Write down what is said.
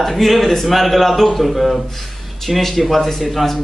A trebuit repede să meargă la doctor, că cine știe, poate se transmite.